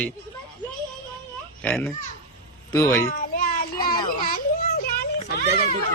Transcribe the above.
काय ना तू भाई.